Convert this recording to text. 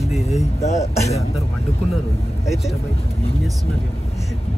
అందరు వండుకున్నారు. అయితే? ఏం చేస్తున్నారు?